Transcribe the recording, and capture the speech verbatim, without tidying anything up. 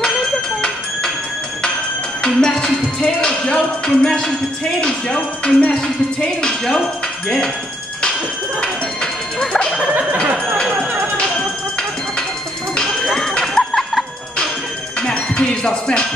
We're mashing potatoes, yo. We're mashing potatoes, yo. We're mashing potatoes, yo. Yeah. Mashed potatoes, I'll smash.